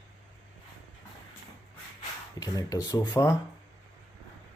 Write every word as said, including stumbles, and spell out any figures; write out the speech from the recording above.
এখানে একটা সোফা।